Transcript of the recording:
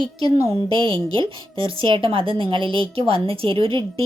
ആഗ്രഹിക്കുന്നുണ്ട് എങ്കിൽ തീർച്ചയായിട്ടും അത് നിങ്ങളിലേക്ക് വന്നു ചേരും. ഒരു